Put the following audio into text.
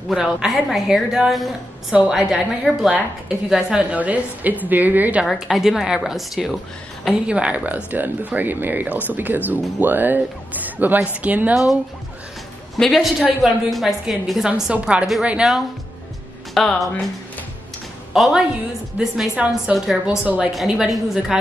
What else? I had my hair done, so I dyed my hair black. If you guys haven't noticed, it's very, very dark. I did my eyebrows too. I need to get my eyebrows done before I get married also, because what? But my skin though, maybe I should tell you what I'm doing to my skin because I'm so proud of it right now. All I use, this may sound so terrible, so like anybody who's a